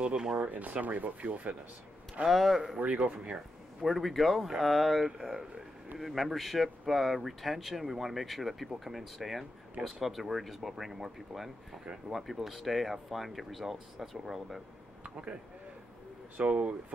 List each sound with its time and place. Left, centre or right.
0.0 s speech: centre
0.4 s speech: right
2.2 s speech: centre
2.8 s speech: right
3.8 s speech: centre
5.0 s speech: centre
15.0 s speech: right
16.3 s speech: right